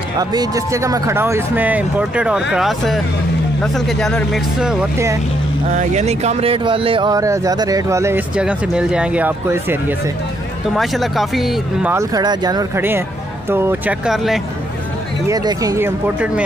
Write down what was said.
अभी जिस जगह मैं खड़ा हूँ इसमें इम्पोर्टेड और क्रॉस नस्ल के जानवर मिक्स होते हैं, यानी कम रेट वाले और ज़्यादा रेट वाले इस जगह से मिल जाएंगे आपको इस एरिए से। तो माशाल्लाह काफ़ी माल खड़ा है, जानवर खड़े हैं, तो चेक कर लें। ये देखें, ये इम्पोर्टेड में।